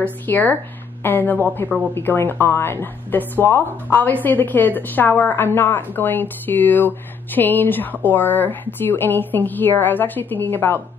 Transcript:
Here, and the wallpaper will be going on this wall. Obviously the kids shower. I'm not going to change or do anything here. I was actually thinking about